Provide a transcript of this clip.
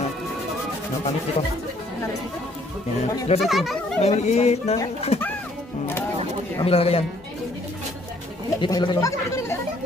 No, pangit dito. Yan. There's ito. May maliit na. Kami lalagay yan. Dito may ilagay yun.